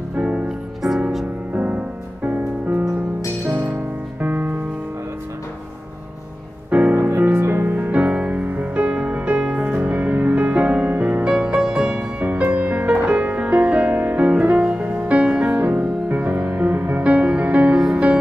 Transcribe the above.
Again, just to make sure. That's fine. On the solo.